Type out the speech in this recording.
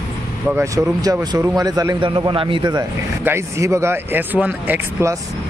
बघा, शोरूमवाले चालले मित्रांनो, पण आम्ही इथंच आहे. गाईज, ही बघा S1 X plus.